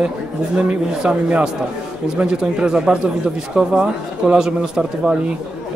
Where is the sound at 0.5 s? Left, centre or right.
Centre.